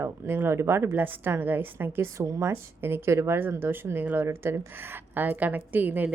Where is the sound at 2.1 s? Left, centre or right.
Right.